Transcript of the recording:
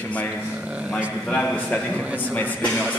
Mai cu dragoste, adică cum se mai exprimă.